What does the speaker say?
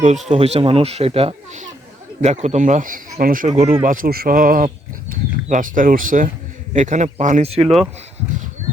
হয়েছে মানুষ, সেটা দেখো তোমরা। মানুষের গরু বাছুর সব রাস্তায় উঠছে। এখানে পানি ছিল।